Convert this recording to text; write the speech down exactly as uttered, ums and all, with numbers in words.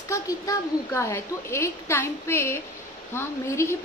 का कितना भूखा है तू एक टाइम पे. हाँ, मेरी ही.